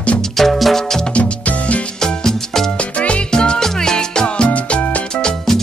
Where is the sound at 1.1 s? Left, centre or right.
Left.